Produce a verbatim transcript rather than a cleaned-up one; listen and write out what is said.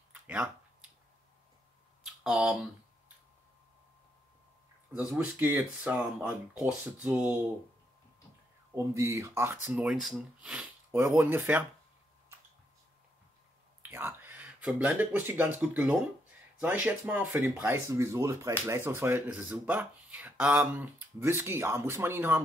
Ja. Ähm, das Whisky jetzt ähm, kostet so um die achtzehn, neunzehn Euro ungefähr. Ja, für ein Blended Whisky ganz gut gelungen, sage ich jetzt mal. Für den Preis sowieso, das Preis-Leistungs-Verhältnis ist super. Ähm, Whisky, ja, muss man ihn haben.